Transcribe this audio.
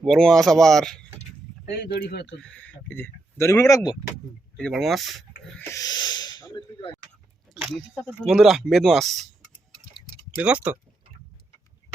বড় মাছ আবার। এই দড়ি ফেরত। এই যে দড়ি ফুড়ে রাখবো। এই যে বড় মাছ বন্ধুরা, মেদ মাছ, মেদ মাছ তো।